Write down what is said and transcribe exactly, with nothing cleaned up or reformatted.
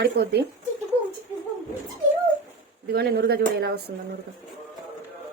మాడిపోద్ది. ఇదిగోండి, నురుగ చూడు ఎలా వస్తుందో నురుగ.